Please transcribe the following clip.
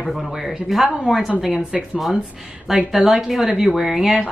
Never going to wear it. If you haven't worn something in 6 months, like the likelihood of you wearing it,